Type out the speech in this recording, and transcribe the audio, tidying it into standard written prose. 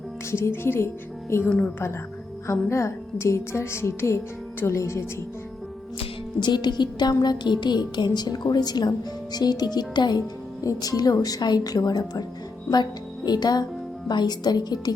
ধীরে ধীরে এগোনোর পালা। আমরা যে যার সিটে চলে এসেছি। যে টিকিটটা আমরা কেটে ক্যান্সেল করেছিলাম সেই টিকিটটাই ছিল side lower upper, but এটা 22 তারিখের।